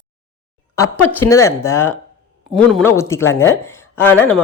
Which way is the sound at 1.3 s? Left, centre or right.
Centre.